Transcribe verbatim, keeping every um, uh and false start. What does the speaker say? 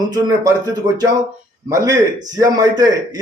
నుంచునే పరిస్థితికి వచ్చాం. మళ్ళీ సీఎం అయితే.